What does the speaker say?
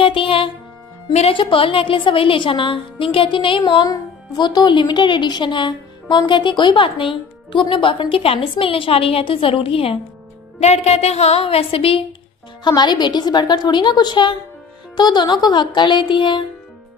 कहती हैं मेरा जो पर्ल नेकलेस है वही ले जाना। निंग कहती नहीं मॉम, वो तो लिमिटेड एडिशन है। मॉम कहती है कोई बात नहीं, तू अपने बॉयफ्रेंड की फैमिली से मिलने जा रही है तो ज़रूरी है। डैड कहते हैं हाँ वैसे भी हमारी बेटी से बढ़कर थोड़ी ना कुछ है। तो वो दोनों को हग कर लेती है।